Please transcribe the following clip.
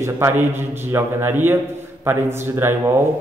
Parede de alvenaria, paredes de drywall.